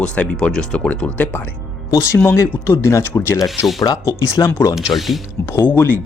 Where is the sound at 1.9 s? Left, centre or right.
Left.